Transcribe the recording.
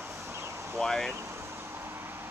Quiet.